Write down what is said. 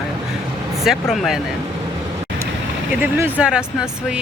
Це про мене. І дивлюсь зараз на свої.